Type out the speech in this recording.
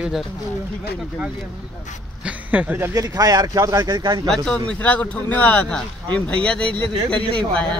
उधर। अरे जल्दी जल्दी खा यार, क्या मैं तो मिश्रा को ठोकने वाला था, लेकिन भैया तो इसलिए कुछ कर ही नहीं पाया।